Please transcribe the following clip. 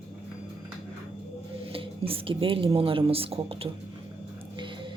Mis gibi limon aroması koktu.